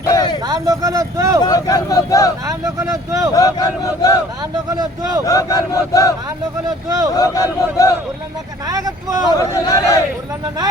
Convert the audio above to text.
Non local వద్దు, non local వద్దు, non local వద్దు, నాన్ లోకల్ వద్దు. మురళన్న నాయకత్వం, మురళన్న.